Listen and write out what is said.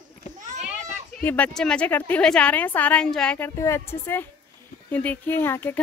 ये बच्चे मजे करते हुए जा रहे हैं, सारा एंजॉय करते हुए अच्छे से। ये देखिए यहाँ के।